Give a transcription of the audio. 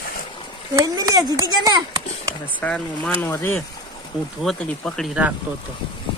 જીતી ગયા ને. હવે સાનો માનો રે, હું ધોતડી પકડી રાખતો હતો.